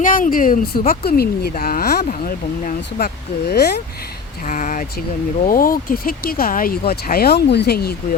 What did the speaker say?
복랑금 수박금입니다. 방울복랑 수박금. 자, 지금 이렇게 새끼가 이거 자연군생이고요.